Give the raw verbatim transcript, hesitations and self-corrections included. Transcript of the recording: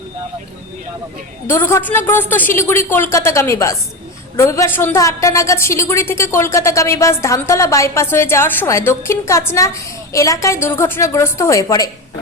দুর্ঘটনাগ্রস্ত শিলিগুড়ি কলকাতাগামী বাস। রবিবার সন্ধ্যা আটটা নাগাদ শিলিগুড়ি থেকে কলকাতাগামী বাস ধানতলা বাইপাস হয়ে যাওয়ার সময় দক্ষিণ কাচনা এলাকায় দুর্ঘটনাগ্রস্ত হয়ে পড়ে।